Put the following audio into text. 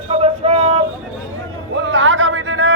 সদস্য আগামী দিনে।